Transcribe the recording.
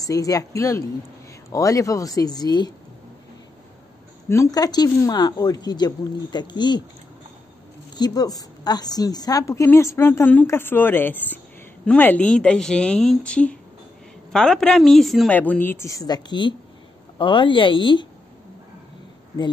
Vocês, é aquilo ali. Olha pra vocês verem. Nunca tive uma orquídea bonita aqui, que assim, sabe? Porque minhas plantas nunca florescem. Não é linda, gente? Fala pra mim se não é bonito isso daqui. Olha aí. Não é